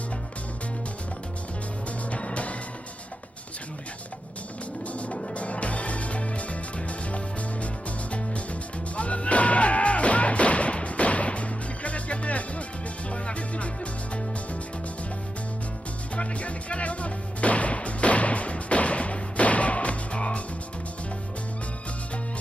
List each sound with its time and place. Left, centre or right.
2.0 s music: left
5.1 s music: left
16.1 s music: left